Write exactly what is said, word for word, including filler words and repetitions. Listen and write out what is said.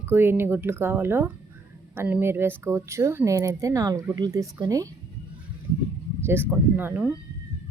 మీకు ఎన్ని గుడ్లు కావాలో అన్ని మీరు వేసుకోవచ్చు. నేనైతే నాలుగు గుడ్లు తీసుకొని చేసుకుంటున్నాను.